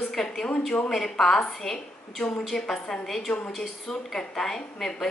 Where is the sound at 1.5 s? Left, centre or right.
Centre.